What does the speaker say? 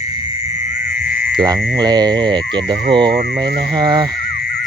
หลังแรกจะโดนไหมนะ